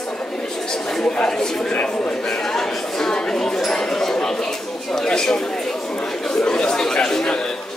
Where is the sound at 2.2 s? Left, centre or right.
Centre.